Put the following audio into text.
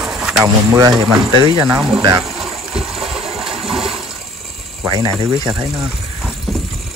Đầu mùa mưa thì mình tưới cho nó một đợt. Vậy này thì biết sẽ thấy nó.